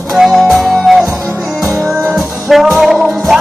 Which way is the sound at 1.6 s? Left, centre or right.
Right.